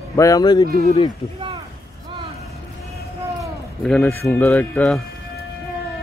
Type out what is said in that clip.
ভাই আমরা এদিক ঘুরি একটু। এখানে সুন্দর একটা।